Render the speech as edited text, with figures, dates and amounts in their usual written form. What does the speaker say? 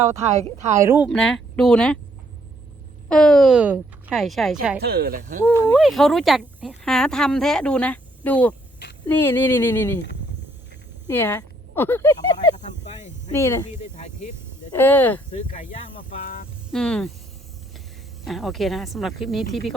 เราถ่ายรูปนะ ดูนะ เออ ใช่ใช่ใช่ เธอเลยฮะ อุ้ยเขารู้จักหาทำแท้ดูนะ ดู นี่นี่นี่นี่นี่นี่เนี่ยฮะ ทำอะไรก็ทำไป นี่นะ พี่ได้ถ่ายคลิปเดี๋ยว เออ ซื้อไก่ย่างมาฝาก อืม อ่ะโอเคนะสำหรับคลิปนี้ที่พี่